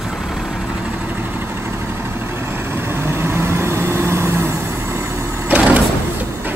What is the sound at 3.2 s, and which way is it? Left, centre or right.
Vehicle, right.